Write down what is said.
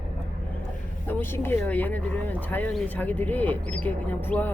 너무 신기해요. 얘네들은 자연히 자기들이 이렇게 그냥 부화.